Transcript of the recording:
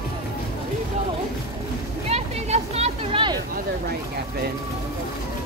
Where you go? Geffen, that's not the right. Other right, Geffen.